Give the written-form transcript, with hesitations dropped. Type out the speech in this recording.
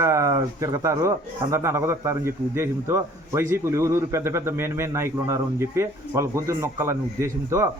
తిరుగుతారు, అందరినీ అడగదొక్కుతారని చెప్పి ఉద్దేశంతో వైసీపీలు ఎవరూరు పెద్ద పెద్ద మెయిన్ మెయిన్ నాయకులు ఉన్నారు అని చెప్పి వాళ్ళ గొంతు నొక్కాలనే ఉద్దేశంతో.